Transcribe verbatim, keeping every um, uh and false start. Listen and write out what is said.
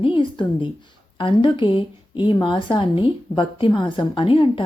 ఇస్తుంది. అందుకే ఈ మాసాన్ని భక్తి మాసం అని అంటారు.